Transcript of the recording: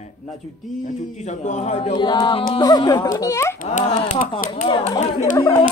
Nak cuti. Nak cuti Sabtu Ahad dah orang macam ni. Ini eh. Macam ni.